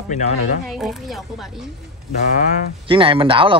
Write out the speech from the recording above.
Mày nọ rồi đó. Hay cái giò của bà yếu. Đó. Chuyến này mình đảo là.